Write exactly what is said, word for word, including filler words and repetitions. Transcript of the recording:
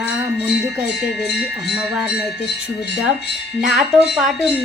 ముందుకైతే వెళ్ళి అమ్మవారిని అయితే చూద్దాం. నాతో పాటు.